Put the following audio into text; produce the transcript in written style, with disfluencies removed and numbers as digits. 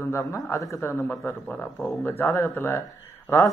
இருந்தாருன்னா அதுக்கு தகுந்த மாதிரி தான் இருப்பார். அப்போ உங்கள் ஜாதகத்தில் ராசி